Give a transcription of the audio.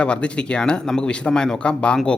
വർദ്ധിച്ചിരിക്കുകയാണ്. നമുക്ക് വിശദമായി നോക്കാം. ബാങ്കോക്ക്.